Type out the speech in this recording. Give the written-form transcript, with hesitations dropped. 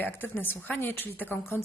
Aktywne słuchanie, czyli taką